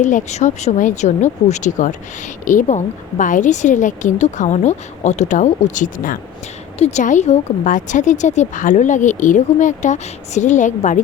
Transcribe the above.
Cerelac সব সময়ের জন্য পুষ্টিকর এবং বাইরের সেরেল্যাক কিন্তু খাওয়ানো অতটাও উচিত না। তো যাই হোক, বাচ্চাদের যাতে ভালো লাগে এরকম একটা সেরেল্যাক বাড়ি।